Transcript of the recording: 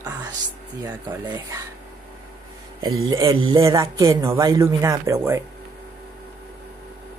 Hostia, colega. El LED que no va a iluminar, pero güey.